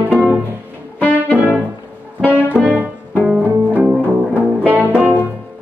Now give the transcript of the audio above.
(no speech)